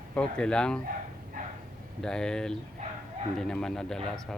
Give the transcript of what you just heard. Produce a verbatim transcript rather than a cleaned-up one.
Okay lang dahil hindi naman nadala sa.